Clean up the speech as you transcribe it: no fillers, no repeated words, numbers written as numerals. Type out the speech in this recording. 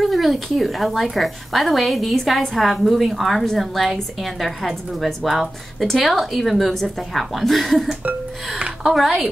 Really, really cute. I like her. By the way, these guys have moving arms and legs, and their heads move as well. The tail even moves if they have one. All right.